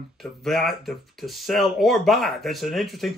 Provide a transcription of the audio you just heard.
To sell or buy. That's an interesting